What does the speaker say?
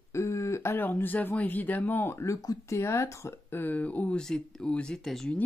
Alors, nous avons évidemment le coup de théâtre aux États-Unis.